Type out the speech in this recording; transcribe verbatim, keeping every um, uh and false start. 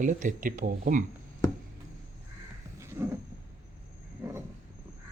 തെറ്റിപ്പോകും.